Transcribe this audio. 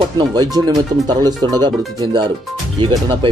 పట్నం వైద్య నిమిత్తం తరలిస్తుండగా మృతి చెందారు. ఈ ఘటనపై